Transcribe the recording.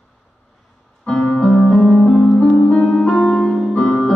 (no speech)